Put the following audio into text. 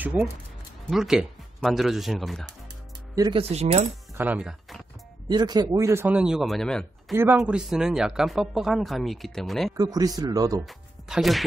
주시고 묽게 만들어 주시는 겁니다. 이렇게 쓰시면 가능합니다. 이렇게 오일을 섞는 이유가 뭐냐면 일반 구리스는 약간 뻑뻑한 감이 있기 때문에 그 구리스를 넣어도 타격이